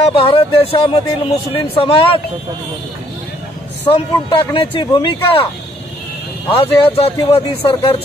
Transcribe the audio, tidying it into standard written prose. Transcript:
भारत देशामधील मुस्लिम समाज संपून टाकण्याची भूमिका आज या जातीवादी सरकारची.